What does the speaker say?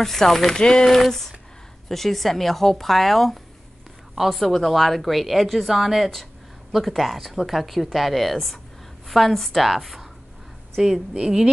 Selvedges. So she sent me a whole pile, also with a lot of great edges on it. Look at that. Look how cute that is. Fun stuff. See, you